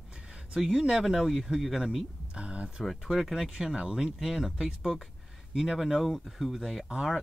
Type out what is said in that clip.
So you never know who you're going to meet through a Twitter connection, a LinkedIn, a Facebook. You never know who they are.